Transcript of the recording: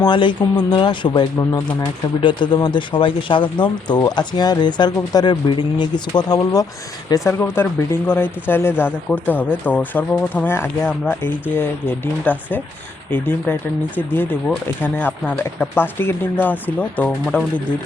আলাইকুম বন্ধুরা, শুভ এক নতুন একটা ভিডিওতে তোমাদের সবাইকে স্বাগতম। তো আজকে আর রেসার কবুতরের ব্রিডিং নিয়ে কিছু কথা বলবো। রেসার কবুতরের ব্রিডিং করাইতে চাইলে যা যা করতে হবে, তো সর্বপ্রথমে আগে আমরা এই যে ডিমটা আছে, এই ডিমটা এটার নিচে দিয়ে দেবো। এখানে আপনার একটা প্লাস্টিকের ডিম দেওয়া ছিল, তো মোটামুটি